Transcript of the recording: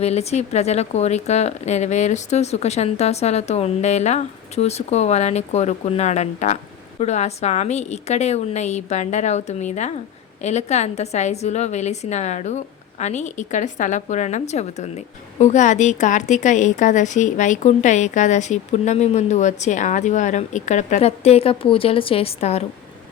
వెలిచి ప్రజల కోరిక నెరవేరుస్తూ సుఖ సంతోషాలతో ఉండేలా చూసుకోవాలని కోరుకున్నాడంట. ఇప్పుడు ఆ స్వామి ఇక్కడే ఉన్న ఈ బండరౌతు మీద ఎలుక అంత సైజులో వెలిసినాడు అని ఇక్కడ స్థల పురాణం చెబుతుంది. ఉగాది, కార్తీక ఏకాదశి, వైకుంఠ ఏకాదశి, పున్నమి ముందు వచ్చే ఆదివారం ఇక్కడ ప్రత్యేక పూజలు చేస్తారు.